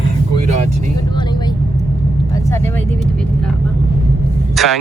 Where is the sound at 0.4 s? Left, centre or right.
Centre.